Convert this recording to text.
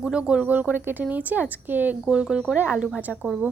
গোল গোল করে কেটে নিয়েছি, আজকে গোল গোল করে আলু ভাজা করব।